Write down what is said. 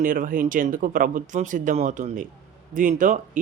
నిర్వహించేందుకు ప్రభుత్వం సిద్ధమవుతుంది. దీంతో.